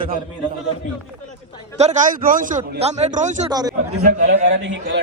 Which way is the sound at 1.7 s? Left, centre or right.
Right.